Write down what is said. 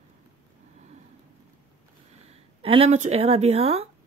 علامة إعرابها.